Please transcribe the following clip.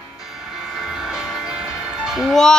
Wow.